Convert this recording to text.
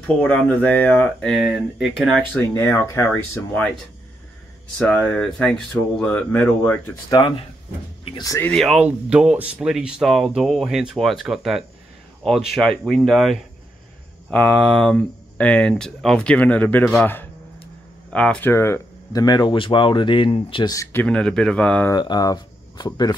Poured under there, and it can actually now carry some weight. So thanks to all the metal work that's done, you can see the old door, splitty style door, hence why it's got that odd shaped window. And I've given it a bit of a, after the metal was welded in, just given it a bit of